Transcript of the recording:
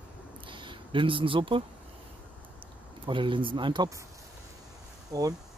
Linsensuppe oder Linseneintopf. Und